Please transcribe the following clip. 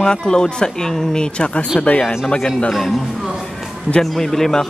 Mga clothes sa Ingni tsaka sa Diana, maganda rin. Diyan bumibili mga